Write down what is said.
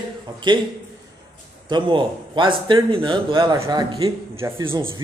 Ok? Estamos quase terminando ela já aqui. Já fiz uns vídeos.